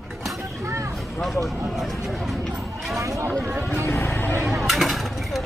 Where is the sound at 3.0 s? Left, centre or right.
Right.